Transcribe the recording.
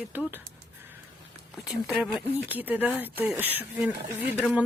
І тут потім треба Нікіти дати, щоб він відремонтував.